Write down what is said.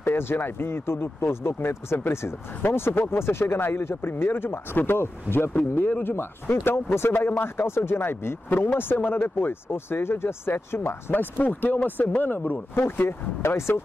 Teste de NIB e todos os documentos que você precisa. Vamos supor que você chega na ilha dia 1º de março. Escutou? Dia 1º de março. Então, você vai marcar o seu DNIB para uma semana depois, ou seja, dia 7 de março. Mas por que uma semana, Bruno? Porque vai ser o